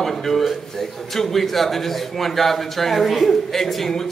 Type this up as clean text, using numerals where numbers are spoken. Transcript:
Wouldn't do it. 2 weeks after this one guy's been training for 18 weeks.